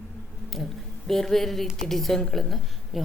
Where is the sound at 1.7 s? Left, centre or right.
Centre.